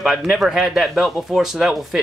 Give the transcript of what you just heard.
I've never had that belt before, so that will fit